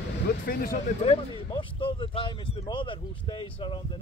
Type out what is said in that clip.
Good finish of the trip. Normally, most of the time it's the mother who stays around the